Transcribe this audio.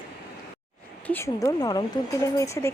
কি সুন্দর নরম তুলতুলে হয়েছে।